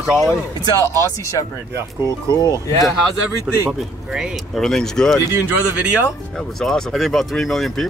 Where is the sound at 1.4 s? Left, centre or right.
Left.